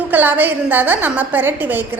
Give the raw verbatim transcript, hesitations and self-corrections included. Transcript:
தூக்கலாகவே இருந்தால் தான் நம்ம பெரட்டி வைக்கிற.